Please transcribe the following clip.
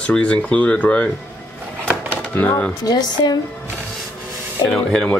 Accessories included, right? No. Just him. Hit him with.